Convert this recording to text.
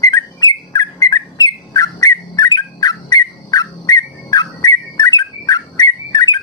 (no speech)